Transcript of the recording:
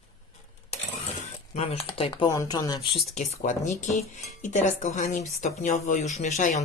Mam już tutaj połączone wszystkie składniki i teraz, kochani, stopniowo już mieszając